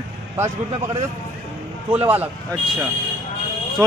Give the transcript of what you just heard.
First group में पकड़े थे 16 बालक। अच्छा।